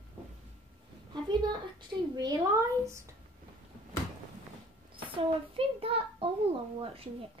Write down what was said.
Have you not actually realised? So I think that all will actually